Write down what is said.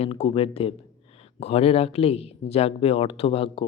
কুবের দেব। ঘরে রাখলেই জাগবে অর্থভাগ্য।